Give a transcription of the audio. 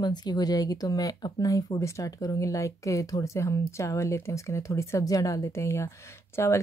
Months की हो जाएगी तो मैं अपना ही फूड स्टार्ट करूँगी। लाइक थोड़े से हम चावल लेते हैं, उसके अंदर थोड़ी सब्जियाँ डाल देते हैं या चावल।